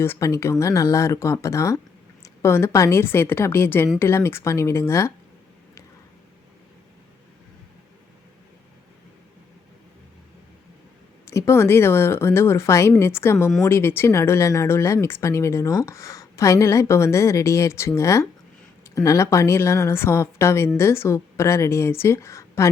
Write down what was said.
Use பண்ணிக்கோங்க, நல்லாயிருக்கும் அப்போ தான். இப்போ வந்து பன்னீர் சேர்த்துட்டு அப்படியே ஜென்டிலாக மிக்ஸ் பண்ணி விடுங்க. இப்போ வந்து இதை வந்து ஒரு 5 மினிட்ஸ்க்கு நம்ம மூடி வச்சு நடுவில் நடுவில் மிக்ஸ் பண்ணி விடணும். ஃபைனலாக இப்போ வந்து ரெடி ஆயிடுச்சுங்க. நல்லா பன்னீர்லாம் நல்லா சாஃப்டாக வெந்து சூப்பராக ரெடி ஆயிடுச்சு.